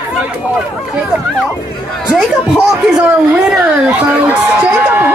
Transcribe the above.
Jacob Hawk. Jacob Hawk is our winner, folks. Jacob.